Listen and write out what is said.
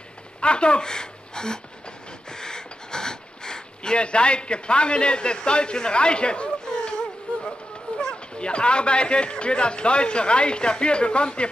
Achtung! Ihr seid Gefangene des Deutschen Reiches. Ihr arbeitet für das Deutsche Reich, dafür bekommt ihr